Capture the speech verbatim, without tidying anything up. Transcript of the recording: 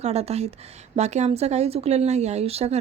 काढत आहेत. बाकी आमचं काही चुकलेलं नाही. आयुष्य.